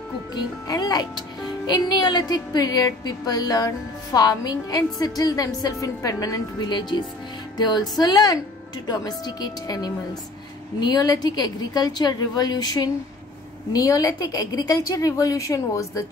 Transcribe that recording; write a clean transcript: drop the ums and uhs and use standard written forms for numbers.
Cooking and light. In Neolithic period, people learned farming and settled themselves in permanent villages. They also learned to domesticate animals. Neolithic Agriculture Revolution. Neolithic Agriculture Revolution was the